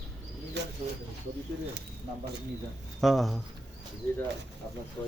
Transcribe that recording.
নিয়ে যান, সমস্যা নেই, ছবি তুলে নাম্বার নিয়ে যান। হ্যাঁ হ্যাঁ। যেটা আপনার।